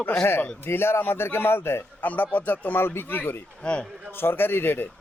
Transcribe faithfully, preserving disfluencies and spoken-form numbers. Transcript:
হ্যাঁ, ডিলার আমাদেরকে মাল দেয়, আমরা পর্যাপ্ত মাল বিক্রি করি হ্যাঁ সরকারি রেটে।